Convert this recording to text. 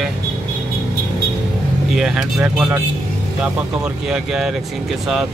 ये hand brake वाला टापा cover किया गया है रेक्सीन के साथ।